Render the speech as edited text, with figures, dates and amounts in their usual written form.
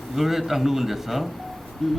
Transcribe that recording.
이걸 딱 누운 데서.